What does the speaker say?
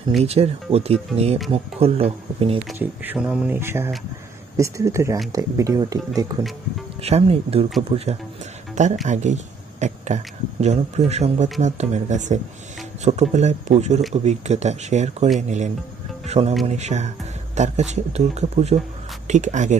নিজের অতীত নিয়ে মুখ খুলল অভিনেত্রী সোনামণি সাহা। বিস্তারিত জানতে ভিডিওটি দেখুন। সামনেই দুর্গাপূজা, তার আগেই একটা জনপ্রিয় সংবাদ মাধ্যমের কাছে ছোটবেলায় পুজোর অভিজ্ঞতা শেয়ার করে নিলেন সোনামণি সাহা। তার কাছে দুর্গাপুজো ঠিক আগের।